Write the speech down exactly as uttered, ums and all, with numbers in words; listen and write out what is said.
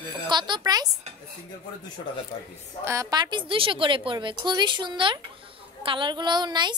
কত price? Single পরে দুশো টাকা per piece. Per piece দুইশো করে পড়বে। খুবই সুন্দর, কালারগুলোও নাইস।